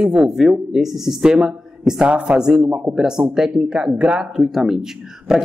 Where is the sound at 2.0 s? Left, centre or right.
Right.